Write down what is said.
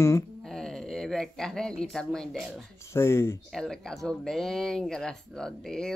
É Carmelita, a mãe dela. Sei. Ela casou bem, graças a Deus.